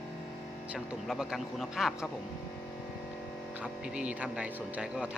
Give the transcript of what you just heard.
ช่างตุ่มรับประกันคุณภาพครับผม ครับพี่ๆท่านใดสนใจก็ทัก